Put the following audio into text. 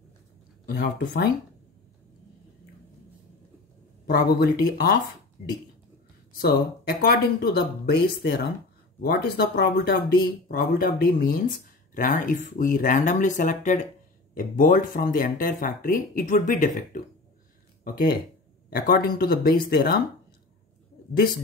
We have to find probability of D. So according to the Bayes theorem, what is the probability of D? Probability of D means if we randomly selected a bolt from the entire factory, it would be defective. Okay, according to the Bayes theorem, this